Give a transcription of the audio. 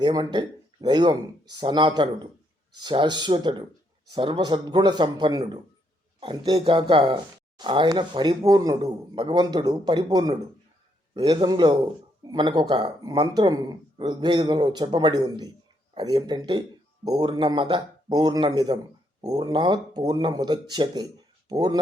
ఏమంటే దైవం సనాతనుడు, శాశ్వతుడు, సర్వసద్గుణ సంపన్నుడు. అంతేకాక ఆయన పరిపూర్ణుడు, భగవంతుడు పరిపూర్ణుడు. వేదంలో మనకు ఒక మంత్రం ఋగ్వేదంలో చెప్పబడి ఉంది. అదేమిటంటే పూర్ణమద పూర్ణమిదం పూర్ణాత్ పూర్ణముదచ్యతే పూర్ణ.